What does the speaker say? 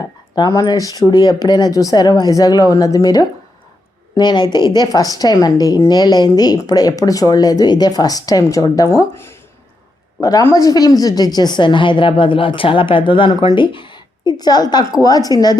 Ramanaidu studio ఎప్పుడైనా చూసారో వైజాగ్లో ఉన్నది మీరు? నేనైతే ఇదే ఫస్ట్ టైం అండి. ఇన్నేళ్ళు అయింది, ఇప్పుడు ఎప్పుడు చూడలేదు, ఇదే ఫస్ట్ టైం చూడడము. రామోజీ ఫిలిం సిటీ చేస్తాను హైదరాబాద్లో, అది చాలా పెద్దది అనుకోండి, ఇది చాలా తక్కువ చిన్నది.